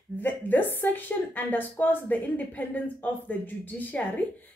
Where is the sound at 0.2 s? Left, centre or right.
Left.